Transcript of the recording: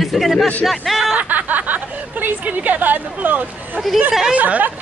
We're going to bust that now. Please, can you get that in the vlog? What did he say?